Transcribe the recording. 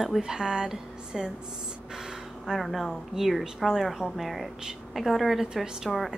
That we've had since, I don't know, years, probably our whole marriage. I got her at a thrift store. I